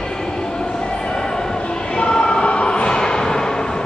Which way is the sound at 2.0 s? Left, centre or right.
Left.